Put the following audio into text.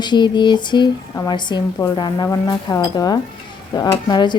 বসিয়ে দিয়েছি আমার সিম্পল রান্নাবান্না খাওয়া দাওয়া। তো আপনারা যদি